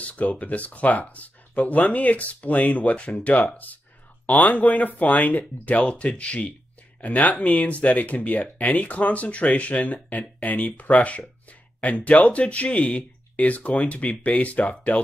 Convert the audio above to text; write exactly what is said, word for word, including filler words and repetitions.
Scope of this class. But let me explain what it does. I'm going to find delta G, and that means that it can be at any concentration and any pressure. And delta G is going to be based off delta.